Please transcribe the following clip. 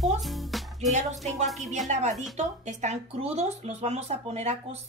Yo ya los tengo aquí bien lavaditos, están crudos, los vamos a poner a cocer.